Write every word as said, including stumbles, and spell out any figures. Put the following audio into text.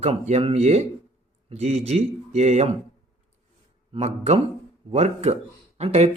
MA జీజీఏఎం మగ్గం work అని type.